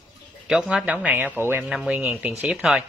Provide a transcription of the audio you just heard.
Chốt hết đống này phụ em 50.000 tiền ship thôi.